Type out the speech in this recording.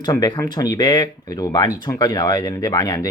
3100, 3200, 여기도 12,000까지 나와야 되는데 많이 안.